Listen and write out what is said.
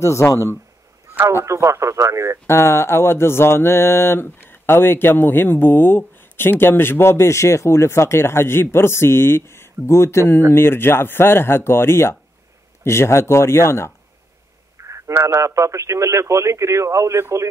Dizanim. Ew tu baştir zanî wê. Ewe dizanim ew ê ke muhim bû çinke min ji babê şêx û li Feqîr Hecî pirsî gotin Mîr Cafer Hekarî ye. Ji Hekariyan e. Na na pa piştî min lêkolîn kirî û ew lêkolîn.